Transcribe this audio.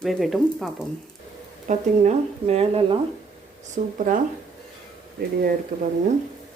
வேகட்டும், பார்ப்போம். பார்த்திங்கன்னா மேலெல்லாம் சூப்பராக ரெடியாக இருக்குது பாருங்கள்.